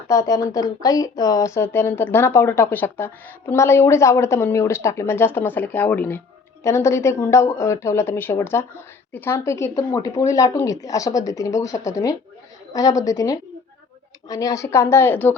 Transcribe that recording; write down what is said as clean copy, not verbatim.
त्यानंतर काही असं त्यानंतर धना पावडर टाकू शकता, पण मला एवढेच आवडतं म्हणून मी एवढेच टाकले, मला जास्त मसाले काही आवडले नाही. त्यानंतर इथे एक हुंडा ठेवला तर मी शेवटचा, ती छानपैकी एकदम मोठी पोळी लाटून घेतली अशा पद्धतीने, बघू शकता तुम्ही अशा पद्धतीने. आणि असे कांदा जो.